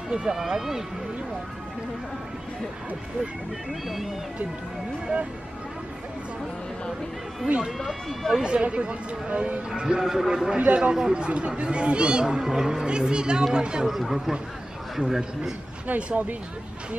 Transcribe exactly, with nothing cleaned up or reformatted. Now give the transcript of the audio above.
Le père Aragon, il est mignon. Hein. Tête de là. Oui. Ah oui, c'est vrai que ah oui. Il avait encore Sur la piste. Non, ils sont en B.